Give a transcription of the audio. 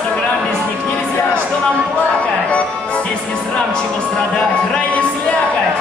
Грамм без них нельзя, что нам плакать? Здесь не срам, чего страдать, рай не слякоть.